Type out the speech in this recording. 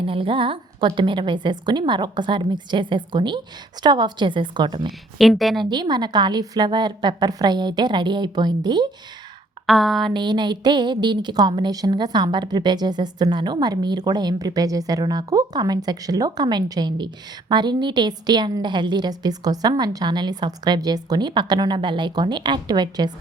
ఫైనల్గా కొత్తిమీర వేసేసుకుని మరొక్కసారి మిక్స్ చేసేసుకుని స్టవ్ ఆఫ్ చేసేసుకోవటమే. ఇంతేనండి, మన cauliflower pepper fry అయితే రెడీ అయిపోయింది. నేనైతే దీనికి కాంబినేషన్గా సాంబార్ ప్రిపేర్ చేసేస్తున్నాను. మరి మీరు కూడా ఏం ప్రిపేర్ చేశారో నాకు కామెంట్ సెక్షన్లో కమెంట్ చేయండి. మరిన్ని tasty and healthy recipes కోసం మన ఛానల్ని సబ్స్క్రైబ్ చేసుకుని పక్కనున్న బెల్ ఐకాన్ని యాక్టివేట్ చేసుకోండి.